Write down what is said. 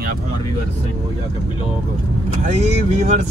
आप हमारे व्यूअर्स से। या के ब्लॉग। भाई व्यूअर्स।